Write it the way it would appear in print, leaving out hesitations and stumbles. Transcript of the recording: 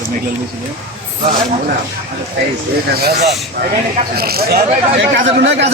মেঘলাল।